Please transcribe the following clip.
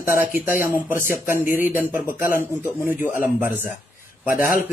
Antara kita yang mempersiapkan diri dan perbekalan untuk menuju alam barzah. Padahal.